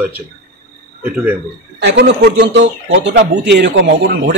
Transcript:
হয়েছে না, এটুকু আমি বলব। এখনো পর্যন্ত কতটা বুথে এরকম অঘটন ঘটে?